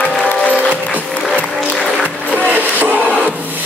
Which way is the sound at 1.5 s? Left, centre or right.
Left.